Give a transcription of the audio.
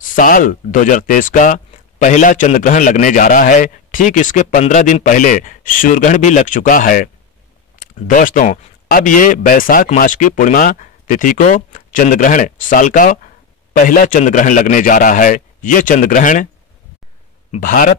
साल 2023 का पहला चंद्र ग्रहण लगने जा रहा है। ठीक इसके 15 दिन पहले सूर्य ग्रहण भी लग चुका है। दोस्तों, अब ये वैशाख मास की पूर्णिमा तिथि को चंद्र ग्रहण, साल का पहला चंद्र ग्रहण लगने जा रहा है। ये चंद्र ग्रहण भारत।